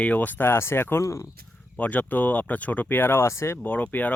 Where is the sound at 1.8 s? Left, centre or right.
Centre; by 3.6 s left.